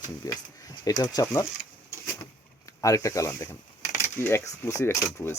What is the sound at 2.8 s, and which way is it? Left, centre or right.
Speech, left.